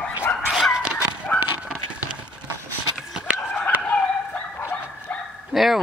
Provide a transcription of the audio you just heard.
There.